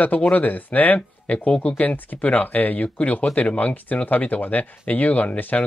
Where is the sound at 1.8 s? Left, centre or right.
Left.